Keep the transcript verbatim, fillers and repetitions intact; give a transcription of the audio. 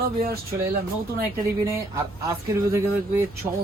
Viewers, চলে এলাম নতুন একটা রিভিউ নিয়ে। আর আজকের রিভিউ থেকে থাকবে।